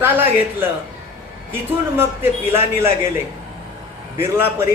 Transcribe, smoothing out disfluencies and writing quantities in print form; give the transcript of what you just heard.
घेतलं. तिथून मग ते पिलानीला गेले. बिर्ला.